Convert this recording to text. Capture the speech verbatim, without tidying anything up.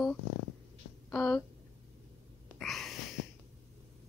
Uh.